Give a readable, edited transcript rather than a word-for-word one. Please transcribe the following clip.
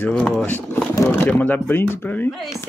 Eu acho que ia mandar brinde pra mim. Mas